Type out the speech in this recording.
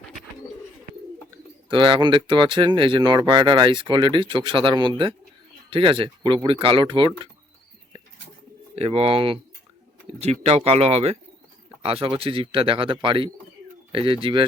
তো এখন দেখতে পাচ্ছেন এই যে নর পায়রাটার আইস কোয়ালিটি, চোখ সাদার মধ্যে, ঠিক আছে, পুরোপুরি কালো ঠোঁট এবং জিভটাও কালো হবে। আশা করছি জিভটা দেখাতে পারি। এই যে জিভের।